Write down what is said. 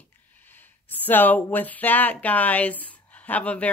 So with that, guys, have a very